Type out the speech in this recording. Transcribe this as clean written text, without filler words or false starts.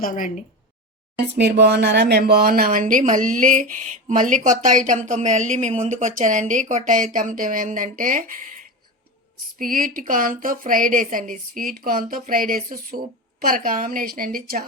రండి. ఫ్రెండ్స్, మీరు బాగున్నారా? మేము బాగున్నామండి. మళ్ళీ మళ్ళీ కొత్త ఐటెంతో మళ్ళీ మీ ముందుకు వచ్చానండి. కొత్త ఐటెం ఏంటంటే స్వీట్ కార్న్తో ఫ్రైడ్ రైస్ అండి. Sweet కార్న్తో fried rice super combination అండి.